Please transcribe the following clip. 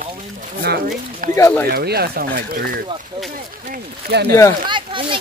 Nah. We got like. Yeah, we got something like 3 or. Yeah. No. Yeah.